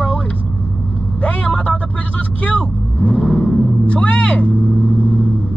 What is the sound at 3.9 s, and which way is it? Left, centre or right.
Speech, left.